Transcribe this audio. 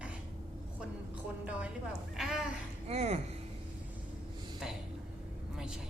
คนดอยหรือเปล่า แต่ไม่ใช่